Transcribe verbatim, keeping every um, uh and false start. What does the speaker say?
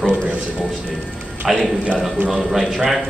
Programs at Homestate. I think we've got, we're on the right track.